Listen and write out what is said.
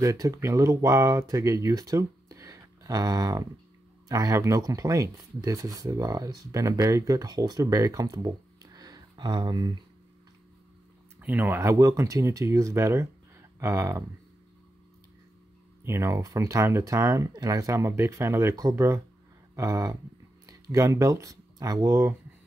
That took me a little while to get used to. I have no complaints. This is it's been a very good holster, very comfortable. You know, I will continue to use Vedder, you know, from time to time. And like I said, I'm a big fan of their Cobra gun belts. I will